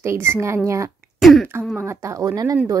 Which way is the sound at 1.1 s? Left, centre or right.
Centre.